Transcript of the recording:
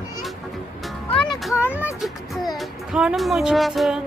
Anne karnım acıktı. Karnım mı acıktı?